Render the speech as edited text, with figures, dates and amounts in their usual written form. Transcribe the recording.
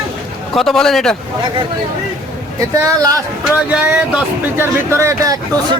কত বলেন এটা? এটা লাস্ট পর্যায়ে 10 পিসের ভিতরে এটা একটু।